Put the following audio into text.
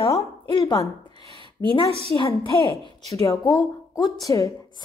1번. 미나 씨한테 주려고 꽃을